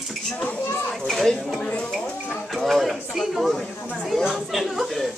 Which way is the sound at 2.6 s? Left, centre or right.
Centre.